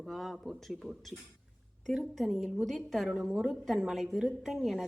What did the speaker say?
போற்றி போற்றி. திருத்தணியில் உதித்தருளும் ஒருத்தன் மலை விருத்தன் என.